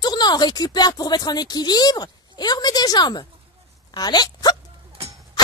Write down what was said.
Tournant, on récupère pour mettre en équilibre et on remet des jambes. Allez, hop.